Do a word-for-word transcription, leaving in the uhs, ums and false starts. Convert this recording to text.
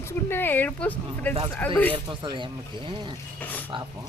తలుచుకుంటే ఏడుపు వస్తుంది ఫ్రెండ్స్. తలుచుకుంటే ఏడుపు వస్తుంది అమ్మకి పాపం.